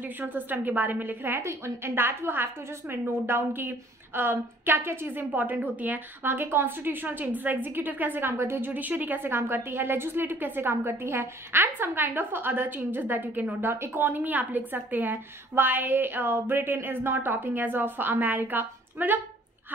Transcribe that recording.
Constitutional system के बारे में लिख रहे हैं तो in that you have to just note down कि क्या क्या चीज़ें इंपॉर्टेंट होती हैं, वहाँ के constitutional changes, executive कैसे काम करती है, जुडिशरी कैसे काम करती है, लेजिस्लेटिव कैसे काम करती है, and some kind of other changes that you can note down. Economy आप लिख सकते हैं, why Britain is not topping as of America, मतलब।